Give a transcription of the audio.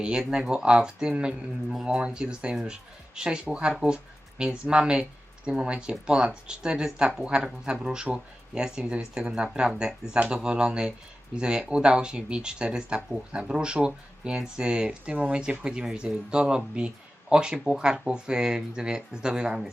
Jednego, a w tym momencie dostajemy już 6 pucharków, więc mamy w tym momencie ponad 400 pucharków na Bruszu. Ja jestem, widzowie, z tego naprawdę zadowolony. Widzowie, udało się wbić 400 puch na Bruszu, więc w tym momencie wchodzimy, widzowie, do lobby. 8 pucharków, widzowie, zdobywamy.